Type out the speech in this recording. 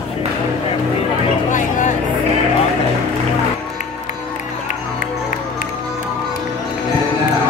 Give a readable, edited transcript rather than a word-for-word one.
And now.